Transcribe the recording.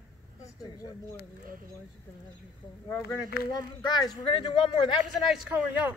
Let's do one more, otherwise you're gonna have me call. Well, we're gonna do one, guys. We're gonna do one more. That was a nice color yellow.